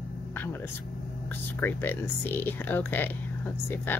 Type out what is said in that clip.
I'm going to scrape it and see. Okay, let's see if that